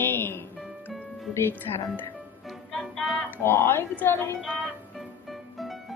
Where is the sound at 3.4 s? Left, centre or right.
Left.